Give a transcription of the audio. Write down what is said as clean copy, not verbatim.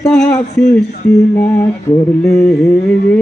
তাহা সৃষ্টি না করলে।